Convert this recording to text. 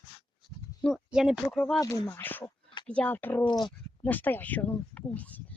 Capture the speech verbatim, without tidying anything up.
Ну, я не про кроваву Машу, я про настоящу. Ну,